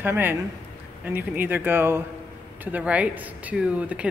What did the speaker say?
Come in, and you can either go to the right to the